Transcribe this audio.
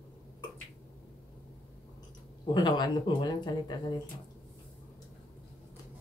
Walang ano, walang salita-salita.